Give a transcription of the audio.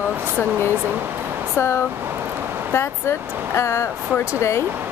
Sungazing. So that's it for today.